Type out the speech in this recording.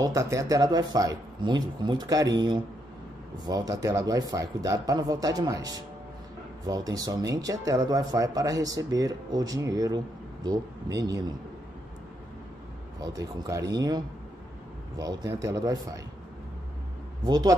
Volta até a tela do Wi-Fi, com muito carinho. Volta à tela do Wi-Fi. Cuidado para não voltar demais. Voltem somente à tela do Wi-Fi para receber o dinheiro do menino. Voltem com carinho. Voltem à tela do Wi-Fi. Voltou.